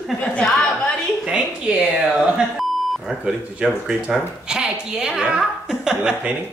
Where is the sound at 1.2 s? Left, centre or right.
Centre.